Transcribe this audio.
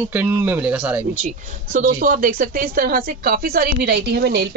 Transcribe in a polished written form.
में मिलेगा सारा जी। सो दोस्तों आप देख सकते हैं इस तरह से काफी सारी वैरायटी हमें नेल।